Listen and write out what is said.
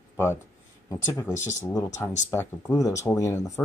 But typically it's just a little tiny speck of glue that was holding it in the first.